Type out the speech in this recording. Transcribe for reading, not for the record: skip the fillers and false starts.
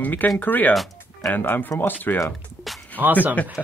Mika in Korea, and I'm from Austria. Awesome.